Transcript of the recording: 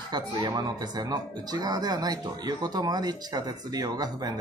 かつ山手線の内側ではないということもあり、地下鉄利用が不便。